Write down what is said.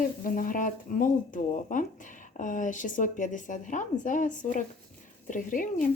Виноград Молдова 650 грам за 43 гривні.